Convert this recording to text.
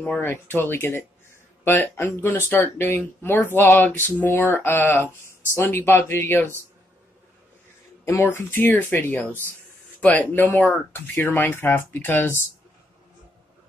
Anymore. I totally get it. But I'm going to start doing more vlogs, more SlendyBob videos, and more computer videos. But no more computer Minecraft because